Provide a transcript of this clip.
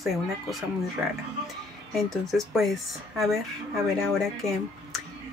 Sé, una cosa muy rara. Entonces, pues, a ver ahora qué.